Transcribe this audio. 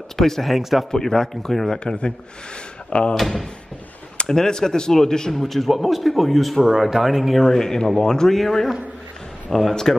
It's a place to hang stuff, put your vacuum cleaner, that kind of thing. And then it's got this little addition, which is what most people use for a dining area in a laundry area. It's got a